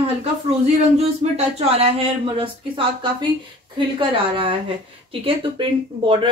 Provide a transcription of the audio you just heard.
हल्का फ्रोजी रंग जो इसमें टच आ रहा है रस्ट के साथ काफी खिल कर आ रहा है, ठीक है। तो प्रिंट बॉर्डर।